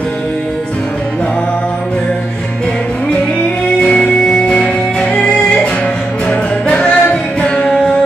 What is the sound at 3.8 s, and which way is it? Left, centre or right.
Music, centre.